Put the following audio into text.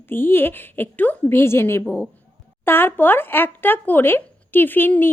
দিয়ে একটু ভেজে নেব। তারপর একটা করে টিফিন নিয়ে।